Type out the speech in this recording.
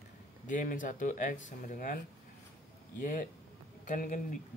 G min 1 X sama dengan Y, kan.